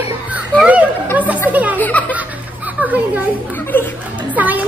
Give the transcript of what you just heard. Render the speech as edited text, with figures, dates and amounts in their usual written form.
Uy! Basta yan. Oh my God. Sa ngayon.